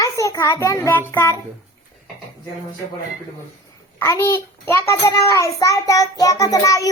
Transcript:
असे खात्यान बेकार. आणि एकाचं नाव आहे सार्थक, एकाचं नाव.